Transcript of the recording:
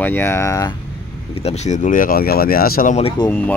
Semuanya. Kita bersini dulu ya kawan-kawan ya. Assalamualaikum.